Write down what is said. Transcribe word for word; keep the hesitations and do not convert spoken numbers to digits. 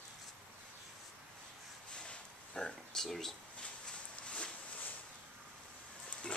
Alright, so there's